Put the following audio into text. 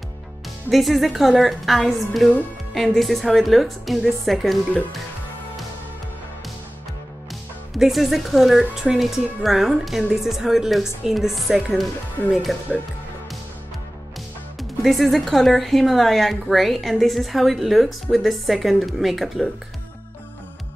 This is the color Ice Blue, and this is how it looks in the second look. This is the color Trinity Brown, and this is how it looks in the second makeup look. This is the color Himalaya Gray, and this is how it looks with the second makeup look.